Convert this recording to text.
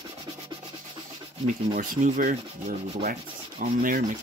Make it more smoother, a little wax on there, make